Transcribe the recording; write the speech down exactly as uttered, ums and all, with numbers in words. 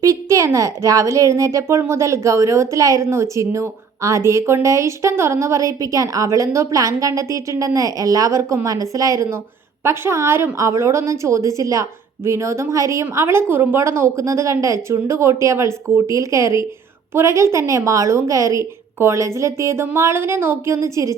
പിറ്റേന്ന് രാവിലെ എഴുന്നേറ്റപ്പോൾ മുതൽ ഗൗരവത്തിലായിരുന്നു ചിന്നു. ആദിയെക്കൊണ്ട് ഇഷ്ടം തുറന്നു പറയിപ്പിക്കാൻ അവളെന്തോ പ്ലാൻ കണ്ടെത്തിയിട്ടുണ്ടെന്ന് എല്ലാവർക്കും മനസ്സിലായിരുന്നു. പക്ഷെ ആരും അവളോടൊന്നും ചോദിച്ചില്ല. വിനോദും ഹരിയും അവളെ കുറുമ്പോടെ നോക്കുന്നത് കണ്ട് ചുണ്ടുകൊട്ടി അവൾ സ്കൂട്ടിയിൽ കയറി. പുറകിൽ തന്നെ മാളുവും കയറി. കോളേജിലെത്തിയതും മാളുവിനെ നോക്കിയൊന്ന് ചിരിച്ചു.